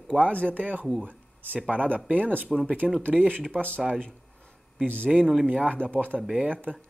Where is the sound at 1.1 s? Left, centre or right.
Right.